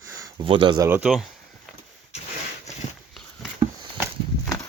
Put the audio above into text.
Woda zaloto.